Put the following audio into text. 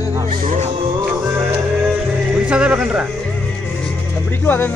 കുരിശതേ വെക്കണ്ട, പിടിക്കുവോ? അതെ.